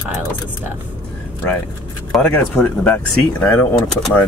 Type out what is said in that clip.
Piles of stuff. Right. A lot of guys put it in the back seat, and I don't want to put mine.